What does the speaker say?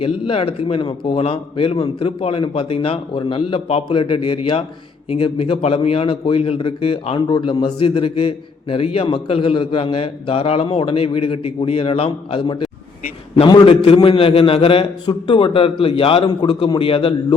எல்லா இடத்துக்குமே நம்ம போகலாம். மேலும் நம்ம திருப்பாலைன்னு பார்த்தீங்கன்னா ஒரு நல்ல பாப்புலேட்டட் ஏரியா. இங்கே மிக பழமையான கோயில்கள் இருக்குது. ஆன் ரோட்டில் மஸ்ஜித் இருக்குது. நிறைய மக்கள்கள் இருக்கிறாங்க. தாராளமாக உடனே வீடு கட்டி குடியேறலாம். அது மட்டும் நம்மளுடைய திருமணி நகர சுற்று வட்டாரத்தில் யாரும் கொடுக்க முடியாத லோ